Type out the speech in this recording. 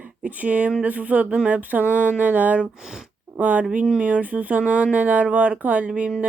İçimde susadım hep, sana neler var bilmiyorsun, sana neler var kalbimde.